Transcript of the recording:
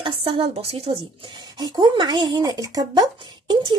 السهلة البسيطة دي. هيكون معايا هنا الكبه. انتي.